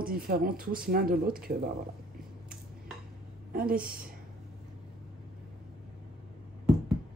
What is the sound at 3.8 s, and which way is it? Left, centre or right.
Speech, right.